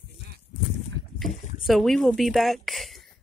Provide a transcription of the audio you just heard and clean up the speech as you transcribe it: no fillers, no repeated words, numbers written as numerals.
So we will be back.